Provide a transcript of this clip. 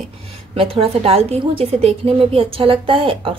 मैं थोड़ा सा डाल दी हूँ, जिसे देखने में भी अच्छा लगता है और।